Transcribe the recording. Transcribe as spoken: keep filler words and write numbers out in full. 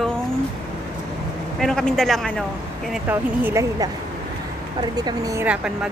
Meron kaming dalang ano, ganito, hinihila-hila. Para hindi kami nahihirapan mag